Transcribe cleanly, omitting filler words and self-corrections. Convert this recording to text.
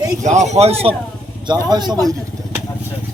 যা হয় সব ওই দিকটায়। আচ্ছা।